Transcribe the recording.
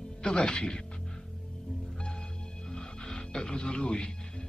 Dov'è Philip? Ero da lui.